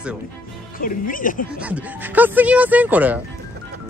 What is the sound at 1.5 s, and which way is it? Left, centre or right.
Speech, centre.